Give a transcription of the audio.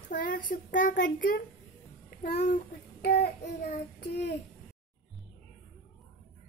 थोड़ा सूखा खजूर, लौंग, पत्ता, इलायची।